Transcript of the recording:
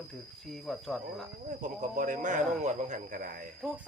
ถือ4งวดซ้อนพุ่นล่ะ โอ้ยผมก็บ่ได้มาเนาะงวดบางหันก็ได้ ถูก